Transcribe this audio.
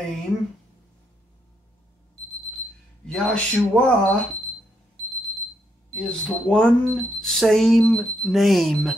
Name. Yahshua is the one same name.